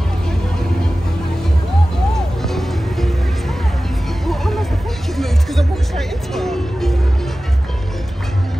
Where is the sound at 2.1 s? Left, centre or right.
Centre.